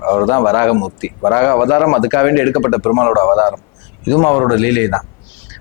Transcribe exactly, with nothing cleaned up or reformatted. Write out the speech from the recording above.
அவர் தான் வராகமூர்த்தி. வராக அவதாரம் அதுக்காக வேண்டி எடுக்கப்பட்ட பெருமாளோட அவதாரம். இதுவும் அவரோட லீலை தான்.